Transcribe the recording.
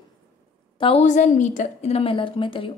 1000 metre. இது நம்ம எல்லாருக்குமே தெரியும்.